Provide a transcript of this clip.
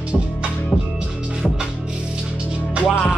Wow.